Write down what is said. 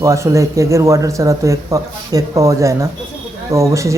তো আসলে কেকের অর্ডার ছাড়া তো কেক পাওয়া যায় না। তো অবশেষে।